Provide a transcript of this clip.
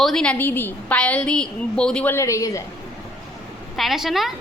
বৌদি না দিদি, পায়েল দি বৌদি বললে রেগে যায়, তাই না সোনা?